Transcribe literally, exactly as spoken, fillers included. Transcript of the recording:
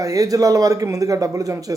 ఏ జిల్లాల వారికి ముందుగా డబ్బులు జమ చేస్తారు?